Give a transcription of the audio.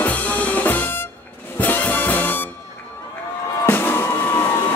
(no speech)